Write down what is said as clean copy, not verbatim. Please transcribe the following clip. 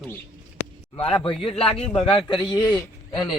મારા ભાઈઓ જ લાગી બગાડ કરીએ એને.